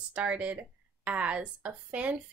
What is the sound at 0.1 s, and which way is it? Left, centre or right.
Speech, centre.